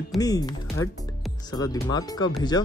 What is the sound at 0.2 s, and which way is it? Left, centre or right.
Speech, centre.